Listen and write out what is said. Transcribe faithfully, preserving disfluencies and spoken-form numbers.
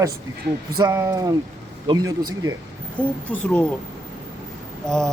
수도 있고 부상 염려도 생겨요. 포풋으로 아,